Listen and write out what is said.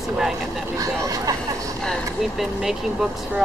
Wagon that we built. We've been making books for